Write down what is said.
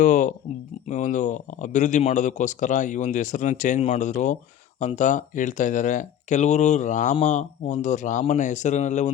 ಒಂದು ಅಭಿವೃದ್ಧಿ ಮಾಡೋದಕ್ಕೋಸ್ಕರ ಈ ಒಂದು ಹೆಸರನ್ನ ಚೇಂಜ್ ಮಾಡಿದ್ರು ಅಂತ ಹೇಳ್ತಾ ಇದ್ದಾರೆ. ಕೆಲವರು ರಾಮನ ಹೆಸರಿನಲ್ಲೇ ಒಂದು.